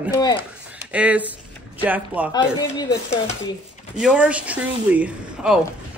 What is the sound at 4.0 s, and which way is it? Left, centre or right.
Speech, centre.